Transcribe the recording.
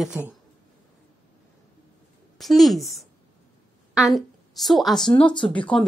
Anything. Please. And so as not to become